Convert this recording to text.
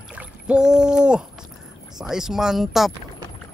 Oh, size mantap.